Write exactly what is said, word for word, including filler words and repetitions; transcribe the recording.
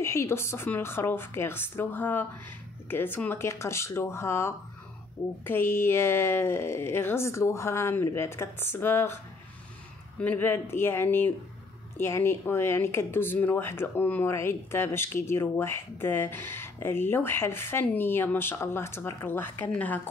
كيحيدوا الصوف من الخروف، كيغسلوها ثم كيقرشلوها وكيغزلوها، من بعد كتصبغ، من بعد يعني يعني يعني كدوز من واحد الأمور عده باش كيديروا واحد اللوحة الفنية ما شاء الله تبارك الله كأنها.